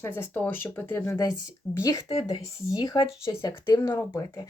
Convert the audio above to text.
З того, що потрібно десь бігти, десь їхати, щось активно робити.